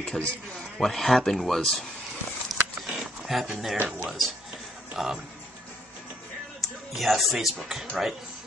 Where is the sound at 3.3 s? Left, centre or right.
Centre.